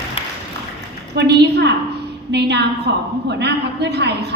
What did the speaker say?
วันนี้ค่ะ ในนามของหัวหน้าพรรคเพื่อไทยค่ะ